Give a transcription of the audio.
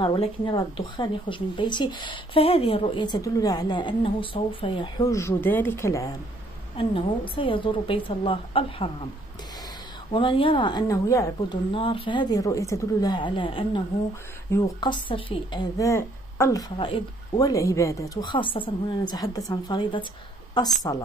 ولكن يرى الدخان يخرج من بيته، فهذه الرؤية تدل على أنه سوف يحج ذلك العام، أنه سيزور بيت الله الحرام. ومن يرى أنه يعبد النار فهذه الرؤية تدل له على أنه يقصر في أداء الفرائض والعبادات، وخاصة هنا نتحدث عن فريضة الصلاة.